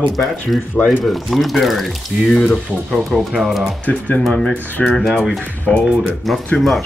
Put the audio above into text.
Batch, two flavors. Blueberry, beautiful. Cocoa powder. Sift in my mixture. Now we fold it. Not too much.